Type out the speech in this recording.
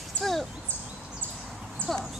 Food.